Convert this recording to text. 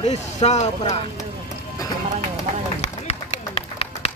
Odisha Opera.